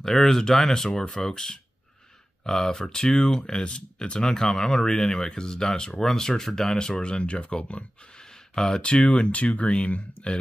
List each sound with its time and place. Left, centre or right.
0.0 s speech: centre; by 10.4 s left